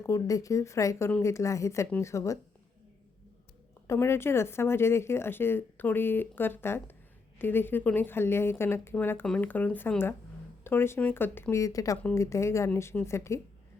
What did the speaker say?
कूट देखील फ्राय करून घेतला आहे चटणीसोबत. टोमॅटोची रस्सा भाजी देखील अशी थोडी करतात, ती देखील कोणी खाल्ली आहे का नक्की मला कमेंट करून सांगा. थोडीशी मी कोथिंबीर इथे टाकून घेते आहे गार्निशिंगसाठी.